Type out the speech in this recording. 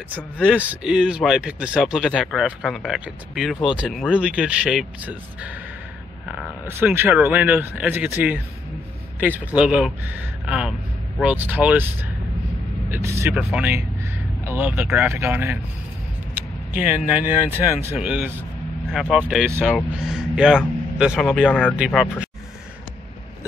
So this is why I picked this up. Look at that graphic on the back. It's beautiful. It's in really good shape. It says Slingshot Orlando. As you can see, Facebook logo, world's tallest. It's super funny. I love the graphic on it. Again, 99 cents. It was half off day, so yeah, this one will be on our Depop for sure.